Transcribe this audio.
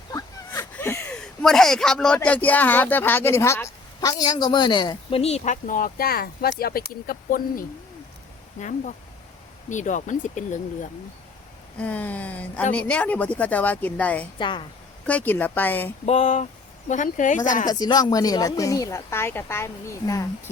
บ่ได้ขับรถจักเที่ยหาแต่ผักกันนี่ ผักอิหยังก็มื้อนี่ มื้อนี้ผักหนอกจ้า ว่าสิเอาไปกินกับป่นนี่ งามบ่ นี่ดอกมันสิเป็นเหลืองๆ เออ อันนี้แนวนี้บ่ที่เขาจะว่ากินได้ จ้า เคยกินละไป บ่ บ่ทันเคย บ่ทัน จ้า ก็สิลองมื้อนี้ล่ะ สิลองมื้อนี้ล่ะ ตายก็ตายมื้อนี้จ้า